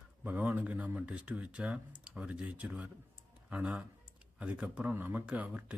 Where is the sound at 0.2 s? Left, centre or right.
Right.